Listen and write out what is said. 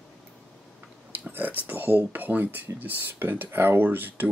That's the whole point. You just spent hours doing.